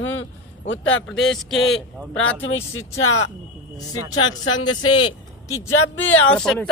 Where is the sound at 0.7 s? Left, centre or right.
Left.